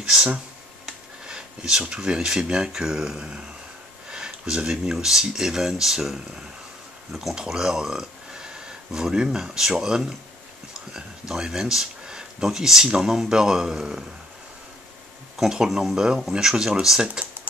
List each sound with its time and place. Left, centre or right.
0.1 s speech: centre
15.3 s speech: centre